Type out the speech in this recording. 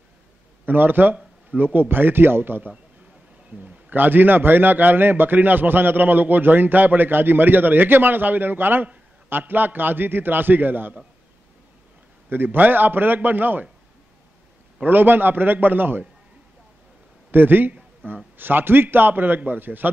એનો અર્થ લોકો ભયથી આવતા હતા. કાજીના ભયના કારણે બકરીના સ્મશાન યાત્રામાં લોકો જોઈન થાય, પણ એ કાજી મરી જતા, એકે માણસ આવીને, એનું કારણ આટલા કાજીથી ત્રાસી ગયેલા હતા. તેથી ભય આ પ્રેરક બળ ન હોય, પ્રલોભન આ પ્રેરક બળ ન હોય. તેથી સાત્વિકતા આ પ્રેરક બળ છે.